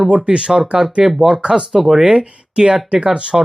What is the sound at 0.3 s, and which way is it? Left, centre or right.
Speech, right.